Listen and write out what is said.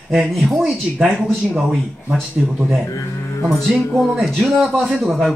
日本一外国人が多い町ということで、人口のね、17%が外